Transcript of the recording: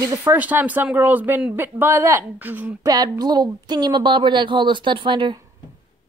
Be the first time some girl's been bit by that bad little thingy-mabobber that I call the stud finder.